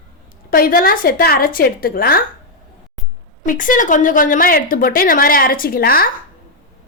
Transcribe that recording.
இப்போ இதெல்லாம் சேர்த்து அரைச்சி எடுத்துக்கலாம். மிக்சியில் கொஞ்சம் கொஞ்சமாக எடுத்து போட்டு இந்த மாதிரி அரைச்சிக்கலாம்.